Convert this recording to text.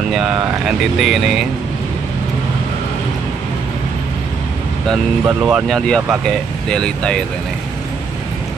NTT ini. Dan berluarnya dia pakai Daily Tire ini.